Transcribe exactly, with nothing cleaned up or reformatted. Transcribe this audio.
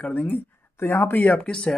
कर देंगे तो यहाँ पे ये आपकी सेट।